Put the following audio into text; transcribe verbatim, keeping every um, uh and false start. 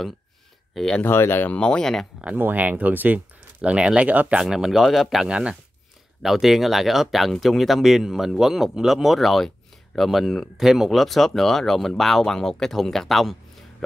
Thì anh Thơi là mối nha anh em, ảnh mua hàng thường xuyên. Lần này anh lấy cái ốp trần này, mình gói cái ốp trần ảnh nè. Đầu tiên là cái ốp trần chung với tấm pin, mình quấn một lớp mốt rồi, rồi mình thêm một lớp xốp nữa, rồi mình bao bằng một cái thùng cạc tông.